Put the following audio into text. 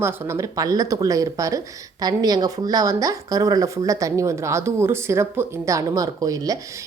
சொன்ன மாதிரி பள்ளத்துக்குள்ளே இருப்பார். தண்ணி அங்கே ஃபுல்லாக வந்தால் கருவறையில் ஃபுல்லாக தண்ணி வந்துடும். அது ஒரு சிறப்பு இந்த அனுமார் கோயிலில்.